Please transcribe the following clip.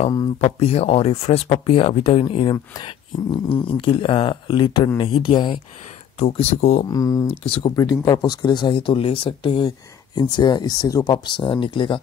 पप्पी है और ये फ्रेश पप्पी है, अभी तक इनकी लीटर नहीं दिया है। तो किसी को ब्रीडिंग पर्पज़ के लिए चाहिए तो ले सकते हैं इनसे, इससे जो पप्स निकलेगा।